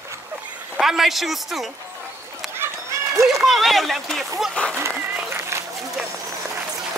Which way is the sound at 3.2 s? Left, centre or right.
Centre.